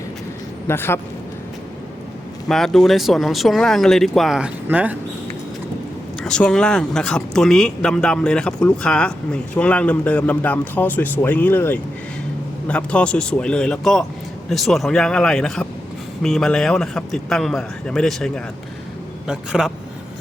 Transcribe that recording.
นะครับ มาดูในส่วนของช่วงล่างกันเลยดีกว่านะ ช่วงล่างนะครับ ตัวนี้ดำๆเลยนะครับ คุณลูกค้านี่ช่วงล่างเดิมๆดำๆท่อสวยๆอย่างนี้เลย นะครับ ท่อสวยๆเลย แล้วก็ในส่วนของยางอะไหล่นะครับ มีมาแล้วนะครับ ติดตั้งมายังไม่ได้ใช้งาน นะครับ